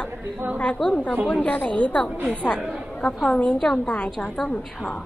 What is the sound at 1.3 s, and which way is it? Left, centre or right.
Speech, left.